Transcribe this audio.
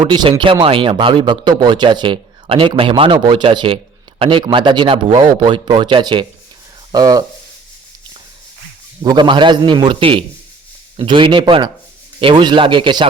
મોટી સંખ્યામાં અહીંયા ભાવિ ભક્તો પહોંચ્યા છે, અનેક મહેમાનો પહોંચ્યા છે, અનેક માતાજીના ભુવાઓ પહોંચ્યા છે. ગોગા મહારાજની મૂર્તિ જોઈને પણ એવું જ લાગે કે.